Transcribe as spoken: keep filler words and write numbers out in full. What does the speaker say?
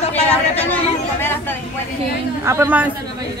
Para repetir. Comer hasta después. Sí. Ah, pues más.